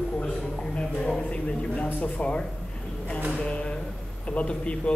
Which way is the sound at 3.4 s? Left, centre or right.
Left.